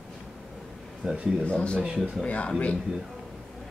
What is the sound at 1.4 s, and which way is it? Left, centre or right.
Speech, left.